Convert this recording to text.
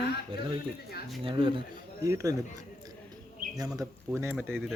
വരുന്ന വഴിക്ക് ഞാനോട് പറഞ്ഞു, ഈ ട്രെയിൻ ഞാൻ മറ്റേ പൂനെ മറ്റേ ഇതിൽ.